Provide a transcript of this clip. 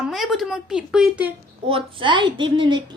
Ми будемо пити оцей дивний напій.